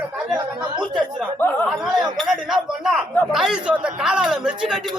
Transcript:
கதையில கண்ணா மூச்சு அடிச்சிடும். அதனால என் பொண்டாட்டி என்ன பண்ணா, தயிர் சோத்தை காலால மெச்சு கட்டி.